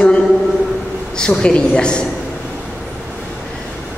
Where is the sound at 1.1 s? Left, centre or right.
Centre.